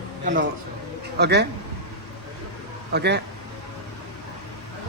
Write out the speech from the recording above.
കണ്ടോ? Okay okay.